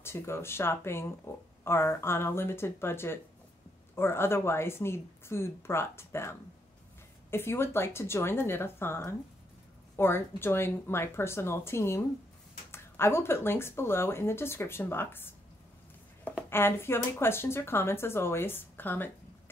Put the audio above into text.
To go shopping or on a limited budget or otherwise need food brought to them. If you would like to join the Knitathon or join my personal team, I will put links below in the description box. And if you have any questions or comments, as always, comment